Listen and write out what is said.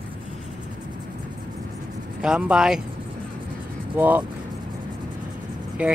Come by. Walk. Here.